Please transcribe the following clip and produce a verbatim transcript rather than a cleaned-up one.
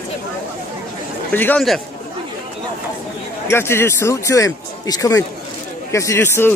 Where's he gone, Dev? You have to do salute to him. He's coming. You have to do salute.